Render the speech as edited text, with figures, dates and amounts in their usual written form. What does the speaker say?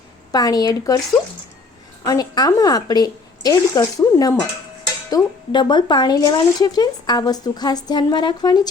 પાણી એડ કરશું અને આમાં આપણે એડ કરશું નમક. તો ડબલ પાણી લેવાનું છે ફ્રેન્ડ્સ, આ વસ્તુ ખાસ ધ્યાનમાં રાખવાની છે.